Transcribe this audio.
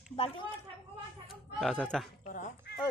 Cha, cha, cha.